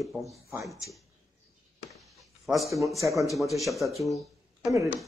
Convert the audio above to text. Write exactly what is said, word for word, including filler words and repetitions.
Keep on fighting. First Timothy, Second Timothy chapter two. Let me read.